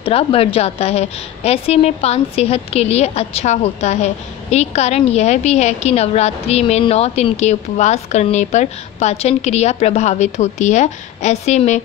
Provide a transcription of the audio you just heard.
बढ़ जाता है। ऐसे में पान सेहत के लिए अच्छा होता है। एक कारण यह भी है कि नवरात्रि में 9 दिन के उपवास करने पर पाचन क्रिया प्रभावित होती है। ऐसे में।